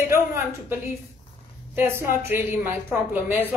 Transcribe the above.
They don't want to believe, that's not really my problem. As